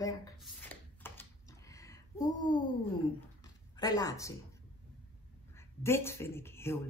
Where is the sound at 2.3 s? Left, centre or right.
Left.